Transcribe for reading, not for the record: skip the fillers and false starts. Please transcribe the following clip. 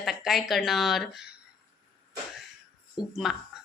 आता काय करणार? उपमा.